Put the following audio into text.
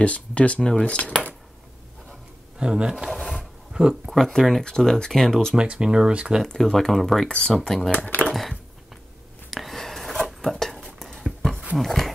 Just noticed having that hook right there next to those candles makes me nervous because that feels like I'm going to break something there. But, okay.